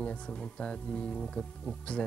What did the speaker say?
Essa vontade e nunca impusesse.